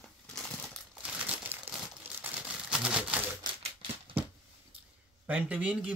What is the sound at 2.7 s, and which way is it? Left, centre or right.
Typewriter, centre.